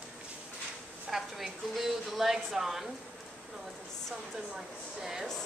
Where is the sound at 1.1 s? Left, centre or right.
Centre.